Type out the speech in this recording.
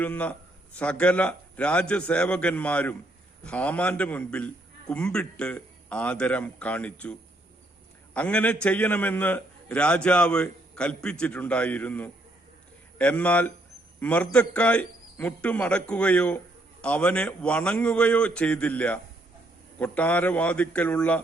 സകല രാജസേവകന്മാരും ഹാമാന്റെ മുൻപിൽ കുമ്പിട്ട് ആദരം കാണിച്ചു. അങ്ങനെ ചെയ്യണമെന്ന് രാജാവ് കൽപ്പിച്ചിട്ടുണ്ടായിരുന്നു. എന്നാൽ മൊർദെഖായ് മുട്ടുമടക്കുകയോ അവനെ വണങ്ങുകയോ ചെയ്തില്ല. കൊട്ടാരവാതിക്കലുള്ള